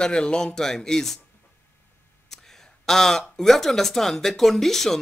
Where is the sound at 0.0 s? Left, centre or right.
Centre.